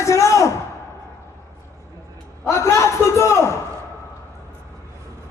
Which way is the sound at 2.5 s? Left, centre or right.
Left.